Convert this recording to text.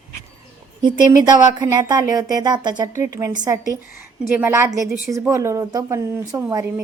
इथे मी दवाखान्यात आले होते दाताच्या ट्रीटमेंटसाठी, जे मला आदल्या दिवशीच बोलवलं होतं, पण सोमवारी मी.